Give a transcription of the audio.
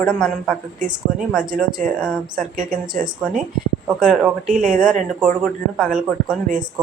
కూడా మనం పక్కకు తీసుకొని మధ్యలో సర్కిల్ కింద చేసుకొని ఒకటి లేదా రెండు కోడిగుడ్లను పగలగొట్టుకొని వేసుకోవాలి.